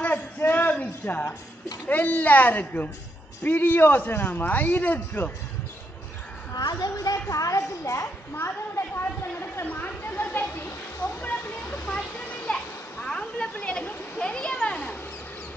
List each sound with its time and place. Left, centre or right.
0.0 s a sound: left
1.9 s a man's voice: left
6.5 s a woman's voice: left
7.2 s a woman's voice: left
8.7 s a man's voice: left
9.7 s a sound: left
11.2 s children playing: left